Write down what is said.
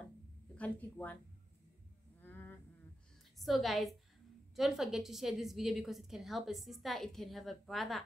You can't pick one. So guys, don't forget to share this video because it can help a sister, it can help a brother.